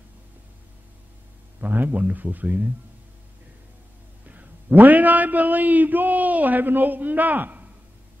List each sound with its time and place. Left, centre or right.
1.6 s a man's voice: right
4.3 s a man's voice: right